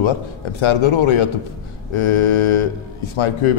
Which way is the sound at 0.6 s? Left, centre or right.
Left.